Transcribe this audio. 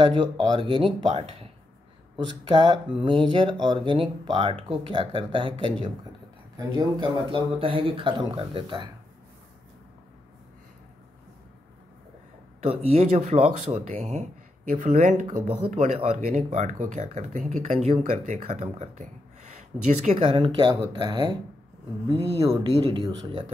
जो organic part है उसका major organic part को क्या करता है, कंज्यूम कर देता है। कंज्यूम का मतलब होता है कि ख़त्म कर देता है। तो ये जो फ्लॉक्स होते हैं एफ्लुएंट को, बहुत बड़े ऑर्गेनिक पार्ट को क्या करते हैं कि कंज्यूम करते हैं, ख़त्म करते हैं, जिसके कारण क्या होता है, BOD reduce हो जाता है।